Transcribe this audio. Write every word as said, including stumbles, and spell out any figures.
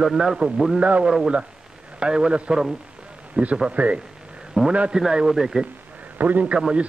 Lonnal ko bunda woro wula ay wala sorong Yusufa fee munatina ay wobe ke pour ñin kamma.